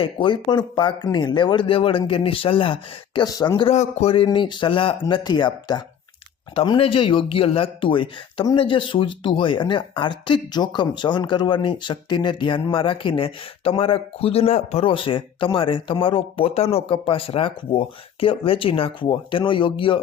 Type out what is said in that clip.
કોઈ પણ પાકની લેવડ દેવડ અંગેની સલાહ કે સંગ્રહખોરીની સલાહ નથી આપતા. તમને જે યોગ્ય લાગતું હોય, તમને જે સૂઝતું હોય અને આર્થિક જોખમ સહન કરવાની શક્તિને ધ્યાનમાં રાખીને તમારા ખુદના ભરોસે તમારે તમારો પોતાનો કપાસ રાખવો કે વેચી નાખવો તેનો યોગ્ય.